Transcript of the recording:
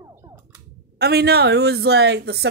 I mean, no, it was like the